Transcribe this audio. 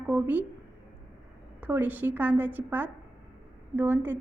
कोबी, थोडीशी कांद्याची पात, 2 ते.